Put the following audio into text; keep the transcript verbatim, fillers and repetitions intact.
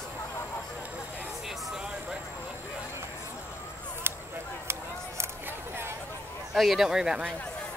Oh yeah, don't worry about mine.